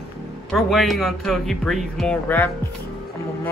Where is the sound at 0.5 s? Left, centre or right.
Centre.